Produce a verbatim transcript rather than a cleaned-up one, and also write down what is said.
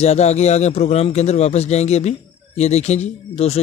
ज़्यादा आगे आ गए प्रोग्राम के अंदर, वापस जाएंगे अभी। ये देखें जी दो सौ।